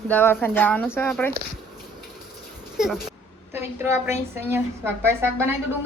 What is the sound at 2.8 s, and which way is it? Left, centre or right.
A woman's voice, centre.